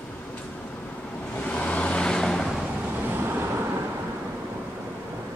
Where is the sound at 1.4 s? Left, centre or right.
Left; by 2.6 s centre.